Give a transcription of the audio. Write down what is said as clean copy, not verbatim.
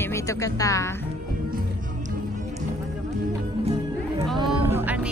มีตุ๊กตา โอ้ อันนี้